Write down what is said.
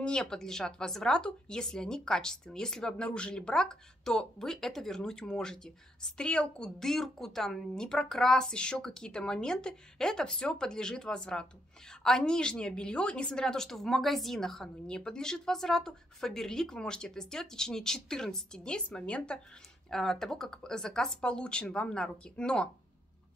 Не подлежат возврату, если они качественные. Если вы обнаружили брак, то вы это вернуть можете. Стрелку, дырку, там, непрокрас, еще какие-то моменты, это все подлежит возврату. А нижнее белье, несмотря на то, что в магазинах оно не подлежит возврату, в Faberlic вы можете это сделать в течение 14 дней с момента того, как заказ получен вам на руки. Но